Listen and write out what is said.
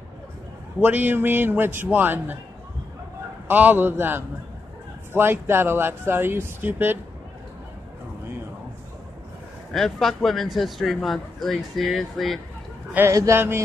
What do you mean, which one? All of them. It's like that, Alexa. Are you stupid? Oh, you know. Fuck Women's History Month. Like, seriously. That means